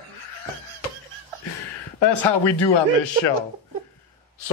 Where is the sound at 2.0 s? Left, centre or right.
Left.